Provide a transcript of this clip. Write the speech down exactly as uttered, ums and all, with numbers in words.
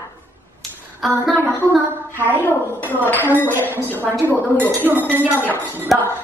呃，那然后呢，还有一个喷我也很喜欢，这个我都有用空掉两瓶了。